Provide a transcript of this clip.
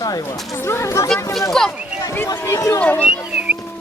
Від кого? Від другого.